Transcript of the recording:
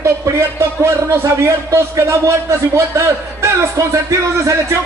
Prieto, cuernos abiertos, que da vueltas y vueltas de los consentidos de selección.